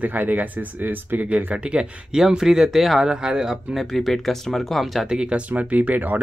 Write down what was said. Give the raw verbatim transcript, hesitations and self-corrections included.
दिखाई देगा इस स्पीकर ग्रिल का, ठीक है। ये हम फ्री देते हैं हर हर अपने प्रीपेड कस्टमर को। हम चाहते हैं कि customer prepaid order.